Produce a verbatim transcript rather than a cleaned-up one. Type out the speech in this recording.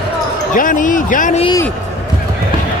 Johnny, Johnny!